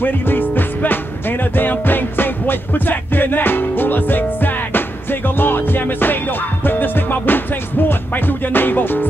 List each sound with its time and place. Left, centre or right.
0.0 s music: left